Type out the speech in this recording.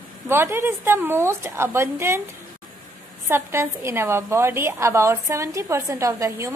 Water is the most abundant substance in our body. About 70% of the human